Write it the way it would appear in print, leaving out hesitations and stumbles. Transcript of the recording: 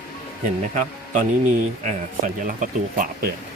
เห็นไหมครับ ตอนนี้มีสัญลักษณ์ประตูขวาเปิด